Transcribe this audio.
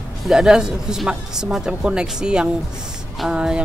Tidak ada semacam koneksi yang